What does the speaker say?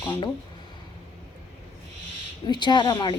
ವಿಚಾರ ಮಾಡಿ.